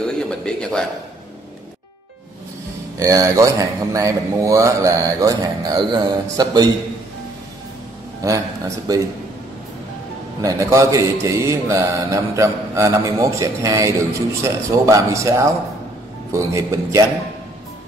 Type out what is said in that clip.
Dưới cho mình biết nha các bạn. Gói hàng hôm nay mình mua là gói hàng ở Shopee. Ở Shopee. Này nó có cái địa chỉ là 551/2 đường số 36, phường Hiệp Bình Chánh.